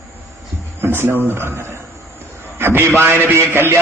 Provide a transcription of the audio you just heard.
മനസ്സിലാവുന്നു പറഞ്ഞത്? ഹബീബായ നബി കല്യാണം.